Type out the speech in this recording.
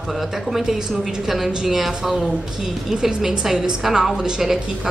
Eu até comentei isso no vídeo que a Nandinha falou que infelizmente saiu desse canal, vou deixar ele aqui caso